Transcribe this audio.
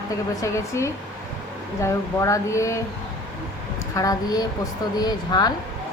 থেকে বেঁচে গেছি। যাই হোক, বড়া দিয়ে, খাড়া দিয়ে, পোস্ত দিয়ে ঝাল।